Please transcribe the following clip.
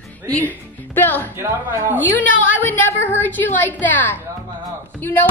You, Bill. Get out of my house. You know I would never hurt you like that. Get out of my house. You know.